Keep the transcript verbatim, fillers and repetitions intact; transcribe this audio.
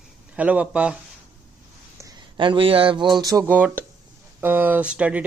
Hello Papa. And we have also got a study.